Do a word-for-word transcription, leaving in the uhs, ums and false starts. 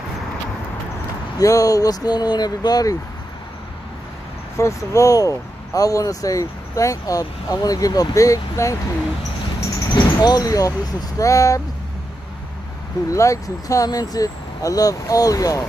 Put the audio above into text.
Yo, what's going on, everybody? First of all, I wanna say thank. Uh, I wanna give a big thank you to all of y'all who subscribed, who liked, who commented. I love all y'all.